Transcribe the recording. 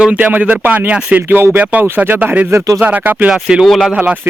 करून त्यामध्ये जर पाणी असेल किंवा उभ्या पावसाच्या धारेत जर तो चारा कापलेला असेल, ओला झाला असेल.